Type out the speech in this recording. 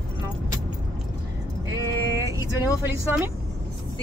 No. ¿Y venimos felices, mami?